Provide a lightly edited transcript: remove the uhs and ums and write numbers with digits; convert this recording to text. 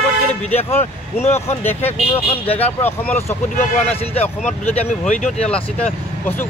কিন্তু বিদেশৰ কোনো এখন দেশে কোনো এখন জেগাৰ পৰা অসমলৈ চকু দিব পৰা নাছিল যে অসমত যদি আমি ভৰি দিওঁ তেতিয়া লাচিতে কচু।